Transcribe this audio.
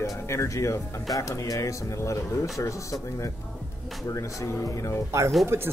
Energy of I'm back on the ice, I'm going to let it loose, or is this something that we're going to see, you know? I hope it's a